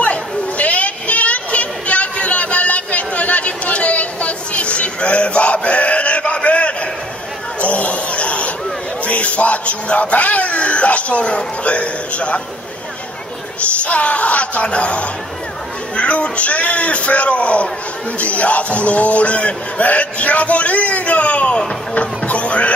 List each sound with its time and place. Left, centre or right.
0.0 s a sound: left
7.6 s chatter: left
9.0 s speech: left
13.8 s speech: left